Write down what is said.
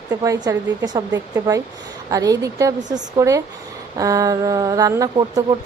পাই, চারিদিকে সব দেখতে পাই। আর এই দিকটা বিশেষ করে আর রান্না করতে করতে।